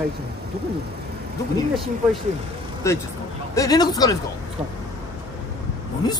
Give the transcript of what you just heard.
大地どこにいるの？どこにみんな心配してるの。大地ですか？え、連絡つかないですか？つかない。何。